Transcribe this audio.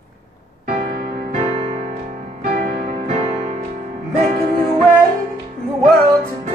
Making your way in the world today.